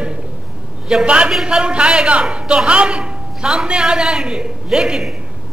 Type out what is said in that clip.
जब बातिल सर उठाएगा तो हम सामने आ जाएंगे, लेकिन।